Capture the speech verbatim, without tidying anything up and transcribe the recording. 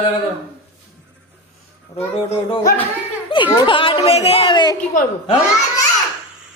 ওঠো, ওঠো, ওঠো, ওঠো। খাট ভেঙে যাবে। কি করবো? হ্যাঁ।